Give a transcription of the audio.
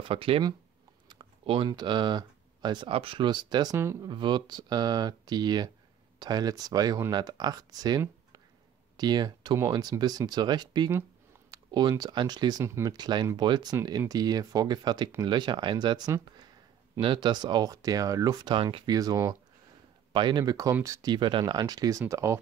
Verkleben. Und als Abschluss dessen wird die Teile 218, die tun wir uns ein bisschen zurechtbiegen und anschließend mit kleinen Bolzen in die vorgefertigten Löcher einsetzen, ne, dass auch der Lufttank wie so Beine bekommt, die wir dann anschließend auch